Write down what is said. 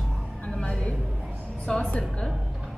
அந்த மாதிரி சாஸ் இருக்குது.